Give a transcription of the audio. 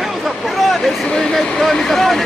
Если вы имеете право незаконно.